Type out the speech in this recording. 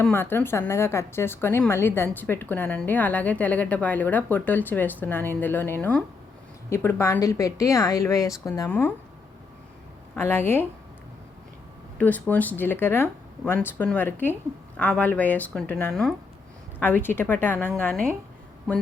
మాత్రం సన్నగా కట్ చేసుకొని మళ్ళీ దంచి పెట్టుకున్నానండి. అలాగే తెల్లగడ్డపాయలు కూడా పొట్టొల్చి వేస్తున్నాను ఇందులో నేను. ఇప్పుడు బాండిల్ పెట్టి ఆయిల్ వేసుకుందాము. అలాగే 2 స్పూన్స్ జీలకర్ర, 1 స్పూన్ వరకు ఆవాలు వేసుకుంటున్నాను. అవి చిటపట అనగానే ముందు.